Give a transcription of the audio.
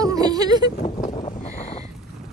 รงนี้